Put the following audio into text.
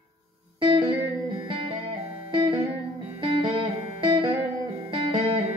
(no speech)